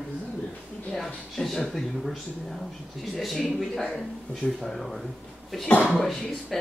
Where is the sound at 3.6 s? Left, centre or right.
Centre.